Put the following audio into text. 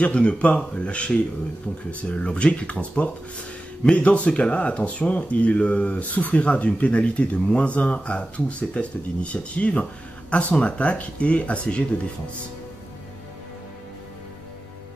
De ne pas lâcher donc c'est l'objet qu'il transporte. Mais dans ce cas-là, attention, il souffrira d'une pénalité de -1 à tous ses tests d'initiative, à son attaque et à ses jets de défense.